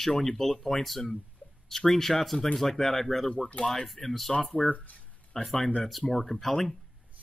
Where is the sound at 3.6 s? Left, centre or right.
Left.